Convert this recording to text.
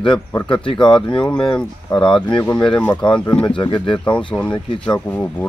प्रकृति का आदमी हूँ मैं, और आदमी को मेरे मकान पे मैं जगह देता हूँ सोने की, चाहे वो बुरा।